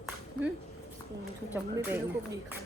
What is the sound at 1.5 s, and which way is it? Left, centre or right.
Speech, centre.